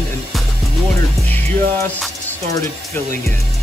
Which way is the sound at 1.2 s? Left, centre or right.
Left.